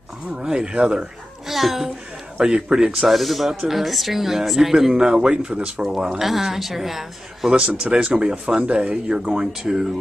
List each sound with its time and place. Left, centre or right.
0.4 s speech: centre
1.5 s speech: centre
2.3 s speech: centre
7.5 s speech: centre